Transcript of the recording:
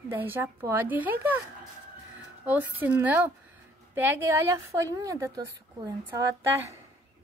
Daí já pode regar. Ou se não, pega e olha a folhinha da tua suculenta. Se ela tá